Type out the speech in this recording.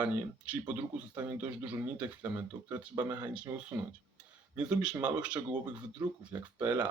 Czyli po druku zostanie dość dużo nitek filamentu, które trzeba mechanicznie usunąć. Nie zrobisz małych, szczegółowych wydruków jak w PLA.